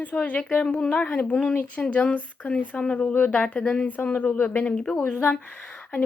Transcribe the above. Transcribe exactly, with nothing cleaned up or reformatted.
Söyleyeceklerim bunlar. Hani bunun için canını sıkan insanlar oluyor, dert eden insanlar oluyor benim gibi. O yüzden hani